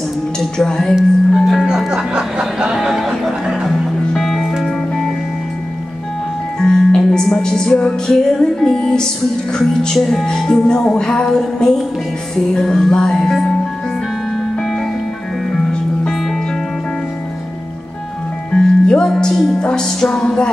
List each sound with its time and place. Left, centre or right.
0.7 s music: centre
1.3 s speech: centre
1.9 s music: centre
2.7 s music: centre
6.6 s music: centre
9.9 s speech: centre
10.2 s music: centre
16.1 s music: centre
18.5 s music: centre